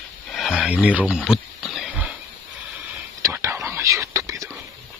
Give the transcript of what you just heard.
Nah, ini rumput. Itu ada orang YouTube itu.